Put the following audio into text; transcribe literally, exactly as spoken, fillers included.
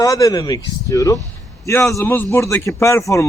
Daha denemek istiyorum. Cihazımız buradaki performans.